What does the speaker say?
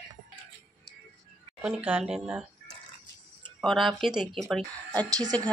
को निकाल लेना। और आपके देखिए बड़ी अच्छी से घर।